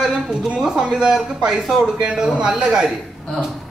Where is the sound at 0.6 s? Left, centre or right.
Centre.